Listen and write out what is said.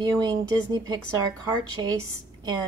Viewing Disney Pixar Car Chase and